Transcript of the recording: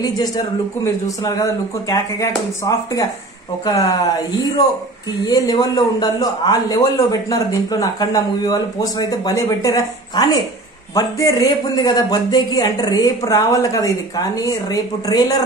Release చేసినారు. Look మీరు చూస్తున్నారు కదా, లుక్ కేక కేక సాఫ్ట్ గా ఒక హీరోకి ఏ లెవెల్లో ఉండాలో ఆ లెవెల్లో పెట్టినారు దీంట్లో అఖండ మూవీ వాళ్ళు. పోస్టర్ అయితే భలే పెట్టారు. కానీ బర్త్డే రేపు ఉంది కదా, బర్త్డేకి అంటే రేపు రావాలి కదా ఇది, కానీ రేపు ట్రైలర్.